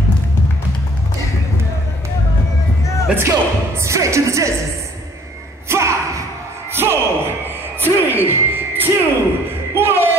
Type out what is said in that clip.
Let's go straight to the judges. 5, 4, 3, 2, 1.